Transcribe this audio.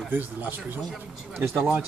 It is the last resort. Is the light